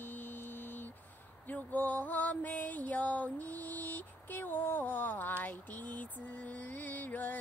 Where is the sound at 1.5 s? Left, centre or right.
Left.